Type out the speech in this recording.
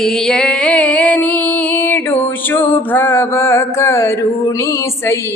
ನೀಡು ಶುಭವ ಕರುಣಿಸಯ್ಯ.